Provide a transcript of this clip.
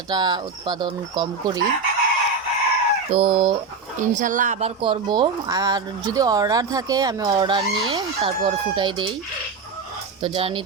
উৎপাদন কম করি। তো ইনশাল্লাহ আবার করব। আর যদি অর্ডার থাকে আমি অর্ডার নিয়ে তারপর ফুটাই দেই। তো যারা।